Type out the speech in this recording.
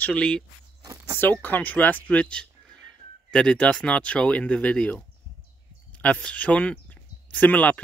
Actually so contrast rich that it does not show in the video. I've shown similar.